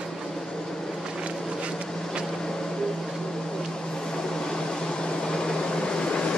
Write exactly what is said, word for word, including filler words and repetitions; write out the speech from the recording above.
(no speech)